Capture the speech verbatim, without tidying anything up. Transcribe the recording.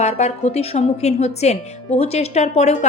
বারবার ক্ষতির সম্মুখীন হচ্ছেন। বহু চেষ্টার পরেও।